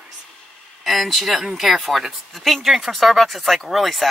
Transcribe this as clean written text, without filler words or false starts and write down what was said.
And she didn't care for it. It's the pink drink from Starbucks. It's like really sour.